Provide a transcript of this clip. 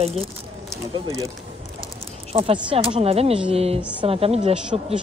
Baguette. On n'a pas de baguette. Enfin si, avant j'en avais, mais ça m'a permis de choper.